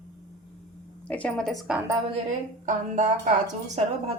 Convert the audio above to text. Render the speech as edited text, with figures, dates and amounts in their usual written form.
त्याच्यामध्येच कांदा वगैरे, कांदा, काजू सर्व भाजून.